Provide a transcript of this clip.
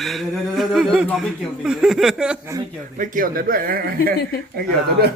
เดี๋ยวเราไม่เกี่ยวสิเราไม่เกี่ยวสิ ไม่เกี่ยวแต่ด้วยนะไม่เกี่ยวแต่ด้วย